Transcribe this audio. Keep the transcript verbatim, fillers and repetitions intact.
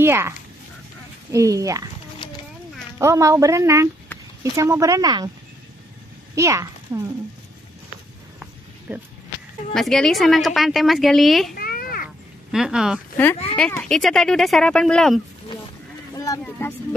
Iya. Iya. Oh, mau berenang. Ica mau berenang? Iya. Hmm. Tuh. Mas Gali senang ke pantai, Mas Gali? Uh-oh. Hah? Eh, Ica tadi udah sarapan belum? Belum, kita.